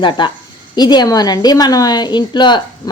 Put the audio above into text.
ఇదేమోనండి మనం ఇంట్లో.